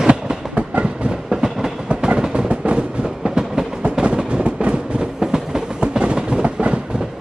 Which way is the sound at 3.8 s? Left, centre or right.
Right.